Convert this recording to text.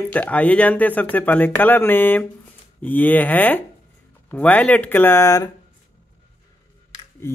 तो आइए जानते हैं सबसे पहले कलर नेम। ये है वायलेट कलर।